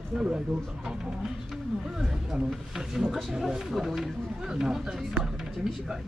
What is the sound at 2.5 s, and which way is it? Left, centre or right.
Speech, centre.